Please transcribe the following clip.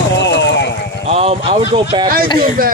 I would go backwards.